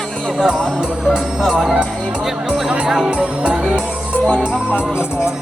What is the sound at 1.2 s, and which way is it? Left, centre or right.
Speech, centre.